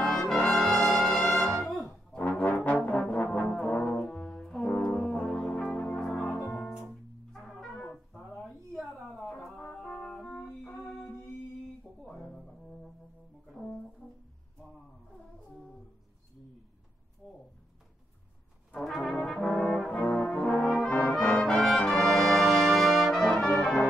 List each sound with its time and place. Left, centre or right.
0.0 s brass instrument: centre
2.1 s brass instrument: centre
4.9 s music: centre
8.1 s a sound: centre
9.2 s music: centre
9.6 s brass instrument: centre
10.5 s music: centre
12.0 s music: centre
13.5 s brass instrument: centre
18.9 s brass instrument: centre
19.1 s brass instrument: centre